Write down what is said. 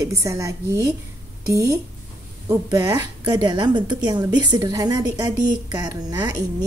Bisa lagi diubah ke dalam bentuk yang lebih sederhana adik-adik, karena ini